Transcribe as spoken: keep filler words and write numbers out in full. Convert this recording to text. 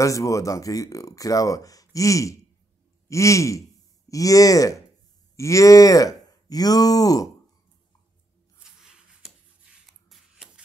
بەرز بۆ دەنگ کراوە. ی ی یێ یێ یو.